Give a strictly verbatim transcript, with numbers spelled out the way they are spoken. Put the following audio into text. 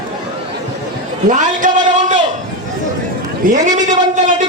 నాలుగవ రౌండ్ ఎనిమిది వందల.